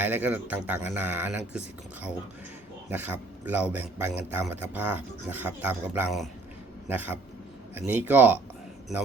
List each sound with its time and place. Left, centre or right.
0.0 s speech: centre